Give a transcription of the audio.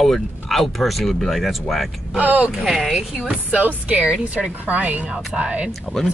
I personally would be like, that's whack. But, okay, he was so scared. He started crying outside. I wasn't.